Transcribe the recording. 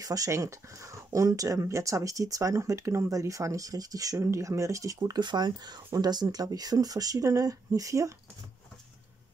Verschenkt. Und jetzt habe ich die zwei noch mitgenommen, weil die fand ich richtig schön. Die haben mir richtig gut gefallen. Und das sind, glaube ich, 5 verschiedene, nee, 4.